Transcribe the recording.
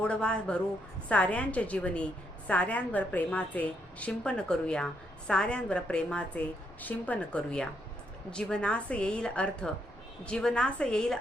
गोडवा भरू साऱ्यांच्या जीवनी, साऱ्यांवर प्रेमाचे शिंपन करूया, साऱ्यांवर प्रेमाचे शिंपन करूया. जीवनास येईल अर्थ, जीवनास येईल.